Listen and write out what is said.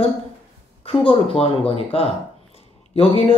큰 거를 구하는 거니까 여기는.